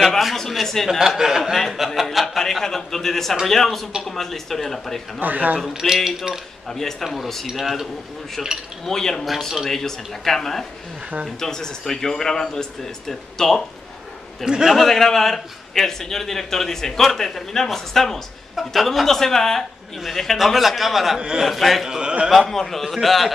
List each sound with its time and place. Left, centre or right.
0.4 s a man's voice: centre
0.8 s speech: centre
2.0 s a sound: centre
3.4 s a man's voice: centre
5.2 s speech: right
5.7 s speech: centre
6.7 s a man's voice: centre
8.4 s a man's voice: centre
14.4 s speech: centre
14.8 s a man's voice: centre
21.8 s speech: centre
22.5 s a man's voice: centre